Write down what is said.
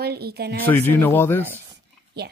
Y canales So you do know all this? Yes.